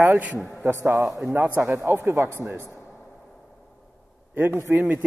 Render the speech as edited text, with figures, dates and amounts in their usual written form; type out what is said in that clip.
Kerlchen, das da in Nazareth aufgewachsen ist. Irgendwen, mit